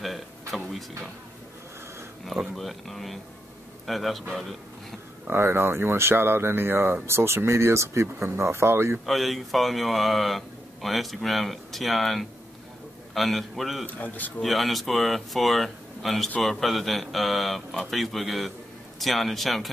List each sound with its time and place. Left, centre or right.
0.0 s a sound: centre
2.2 s speech: centre
5.3 s speech: right
9.0 s speech: centre
13.8 s speech: left
14.4 s speech: centre